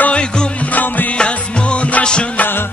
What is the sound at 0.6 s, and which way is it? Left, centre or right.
Music, left.